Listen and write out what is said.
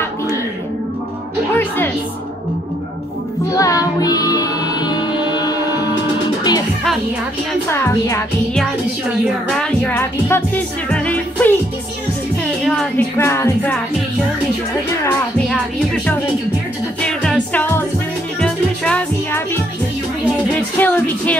Happy versus Flowey. Happy, happy, and Flowey, happy. I just show you around, you're happy, but this is really sweet. On the ground and happy, you're happy, happy. You can show the compared to the tears are stalled, and you drive me happy. It's killing me, killing.